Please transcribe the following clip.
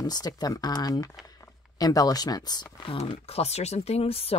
stick them on embellishments, clusters and things. So